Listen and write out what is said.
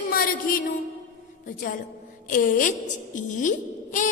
મરઘીનું. તો ચાલો, HE.